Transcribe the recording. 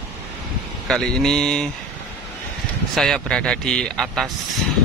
Kali ini saya berada di atas.